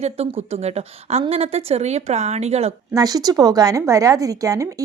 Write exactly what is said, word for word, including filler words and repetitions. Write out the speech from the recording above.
ശരീരത്തും കുത്തും കേട്ടോ. അങ്ങനത്തെ ചെറിയ പ്രാണികളൊക്കെ നശിച്ചു പോകാനും വരാതിരിക്കാനും.